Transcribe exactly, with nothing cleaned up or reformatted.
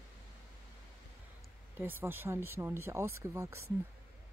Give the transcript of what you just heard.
Der ist wahrscheinlich noch nicht ausgewachsen.